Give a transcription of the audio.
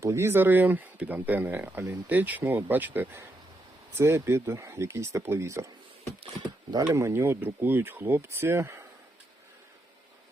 Тепловізори, під антени Alentech. Ну, от бачите, це під якийсь тепловізор. Далі мені от друкують хлопці.